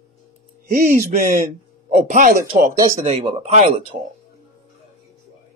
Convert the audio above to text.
He's been, oh, Pilot Talk. That's the name of it. Pilot Talk.